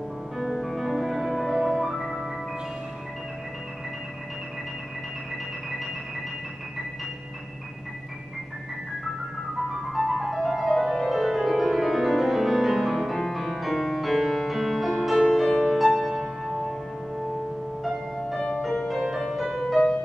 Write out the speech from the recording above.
(no speech)